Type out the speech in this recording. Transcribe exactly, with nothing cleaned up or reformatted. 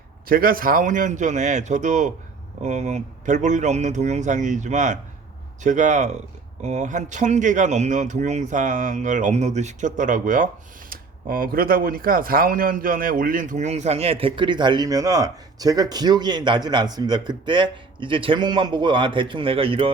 제가 사, 오 년 전에 저도 어, 별 볼 일 없는 동영상이지만 제가 어, 한 천 개가 넘는 동영상을 업로드 시켰더라고요. 어, 그러다 보니까 사, 오 년 전에 올린 동영상에 댓글이 달리면은 제가 기억이 나질 않습니다. 그때 이제 제목만 보고 아, 대충 내가 이런